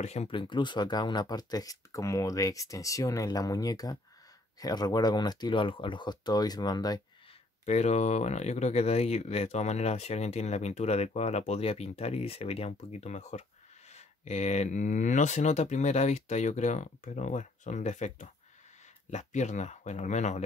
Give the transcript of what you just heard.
Ejemplo, incluso acá una parte como de extensión en la muñeca, recuerda con un estilo a los Hot Toys, Bandai. Pero bueno, yo creo que de ahí, de todas maneras, si alguien tiene la pintura adecuada, la podría pintar y se vería un poquito mejor. No se nota a primera vista, yo creo, pero bueno, son defectos. Las piernas, bueno, al menos.